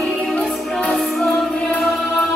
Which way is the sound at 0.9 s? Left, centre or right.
Centre.